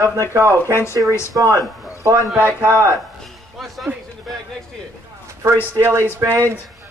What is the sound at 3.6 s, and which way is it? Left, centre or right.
Speech, centre.